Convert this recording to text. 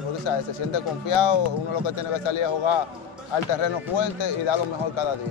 Porque, ¿sabes? Se siente confiado, uno lo que tiene que salir a jugar al terreno fuerte y dar lo mejor cada día.